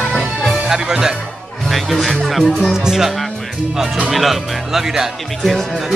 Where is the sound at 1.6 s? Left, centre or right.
Centre.